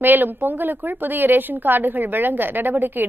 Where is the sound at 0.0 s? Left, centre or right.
Right.